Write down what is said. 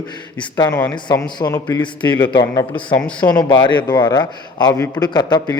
ఇస్తాను అని సంసోను ఫిలిష్తీయులతో అన్నప్పుడు సంసోను భార్య ద్వారా ఆ విప్పుడు కథ.